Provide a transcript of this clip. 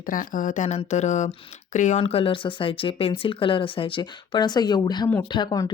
त्यानंतर crayon colours असायचे, pencil colour असायचे, पण असं एवढ्या मोठ्या क्वांटिटी.